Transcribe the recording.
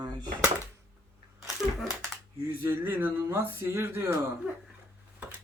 150 inanılmaz sihir diyor.